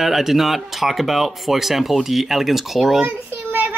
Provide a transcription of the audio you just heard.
I did not talk about, for example, the Elegance Coral.